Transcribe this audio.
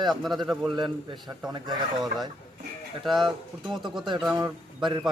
আপনারা যেটা বললেন এই সারটা অনেক জায়গায় পাওয়া যায়, এটা প্রথমত কথা এটা আমার বাড়ির পাশে।